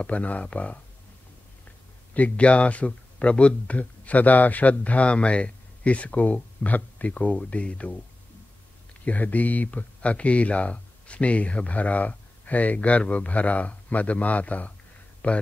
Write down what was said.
अपनापा। जिज्ञासु प्रबुद्ध सदा श्रद्धामय, इसको भक्ति को दे दो। यह दीप अकेला स्नेह भरा है, गर्व भरा मदमाता, पर।